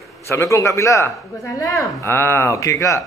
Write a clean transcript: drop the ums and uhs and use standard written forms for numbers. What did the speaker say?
Assalamualaikum Kak Mila. Waalaikumsalam. Ah, okey Kak.